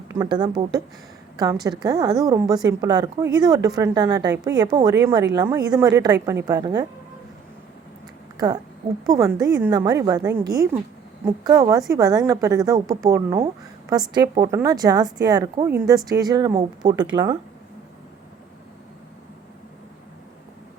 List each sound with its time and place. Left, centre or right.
0.1 s a woman's voice: centre
1.8 s a woman's voice: centre
8.4 s a woman's voice: centre